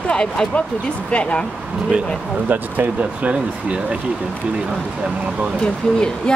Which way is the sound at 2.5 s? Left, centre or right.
Right.